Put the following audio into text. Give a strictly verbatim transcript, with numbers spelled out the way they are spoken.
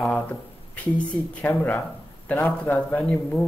uh, the P C camera. Then after that, when you move